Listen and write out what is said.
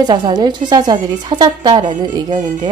자산을 투자자들이 찾았다라는 의견인데요.